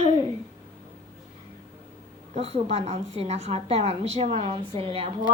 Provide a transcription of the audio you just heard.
ก็คือบันออนเซ็นนะคะ แต่มันไม่ใช่บันออนเซ็นแล้วเพราะว่า